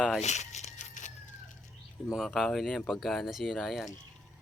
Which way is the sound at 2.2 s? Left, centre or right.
Centre.